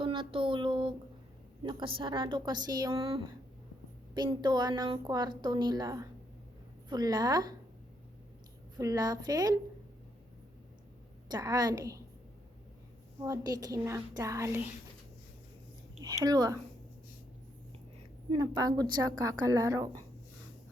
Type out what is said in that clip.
Natulog. Nakasarado kasi yung pintuan ng kwarto nila. Fula? Falafel? تعالي وديك هناك، تعالي. حلوة. Napagod sa kakalaro.